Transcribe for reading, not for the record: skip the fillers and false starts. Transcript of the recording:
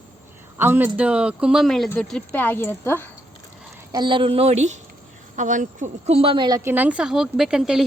ಅವನದ್ದು ಕುಂಭಮೇಳದ್ದು ಟ್ರಿಪ್ಪೇ ಆಗಿರುತ್ತೆ. ಎಲ್ಲರೂ ನೋಡಿ ಅವನ ಕುಂಭಮೇಳಕ್ಕೆ ನಂಗೆ ಸಹ ಹೋಗ್ಬೇಕಂತೇಳಿ.